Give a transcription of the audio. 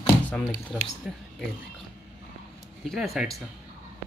सामने की तरफ से, ये देखो दिख रहा है साइड से।